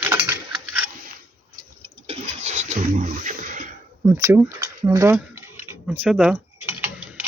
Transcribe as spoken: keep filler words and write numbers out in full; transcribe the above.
Цю сторону ручку. Оцю? Ну да. Оце да.